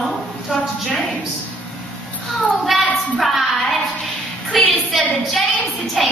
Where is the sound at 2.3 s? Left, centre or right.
Centre.